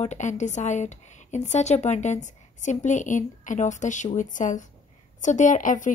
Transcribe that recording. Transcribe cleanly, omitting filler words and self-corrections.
And desired in such abundance simply in and of the shoe itself. So they are everywhere.